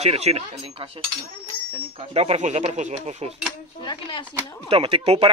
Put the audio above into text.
Tira, tira. Ela encaixa assim. Ela encaixa. Dá o parafuso, dá o parafuso, dá o parafuso. Será que não é assim não? Então, mas tem que pôr o parafuso.